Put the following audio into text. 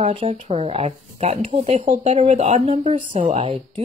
Project where I've gotten told they hold better with odd numbers, so I do.